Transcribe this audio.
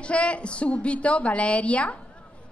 Subito Valeria.